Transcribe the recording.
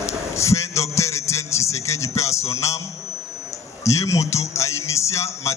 Feu Docteur Etienne Tshisekedi, paix à son âme, ye mutu ainitia.